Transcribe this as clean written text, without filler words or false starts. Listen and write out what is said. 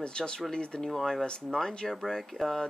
It's just released the new iOS 9 jailbreak.